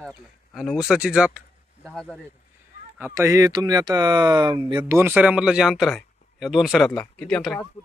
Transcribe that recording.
आपला. आणि ऊसाची जात? 10,001. आता हे तुम्ही आता या दोन सऱ्यामधलं जे अंतर आहे, या दोन सऱ्यातला किती अंतर आहे? 5 फूट.